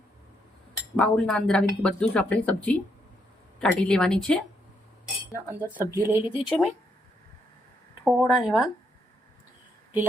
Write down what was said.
બાઉલના અંદર આવી રીતે બધું જ આપણે સબ્જી કાઢી લેવાની છે. અંદર સબ્જી લઈ લીધી છે મેં. થોડા એવા લીલા.